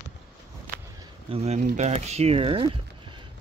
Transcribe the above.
And then back here,